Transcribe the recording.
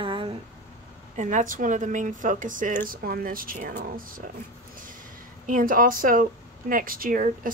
And that's one of the main focuses on this channel. So, and also next year, a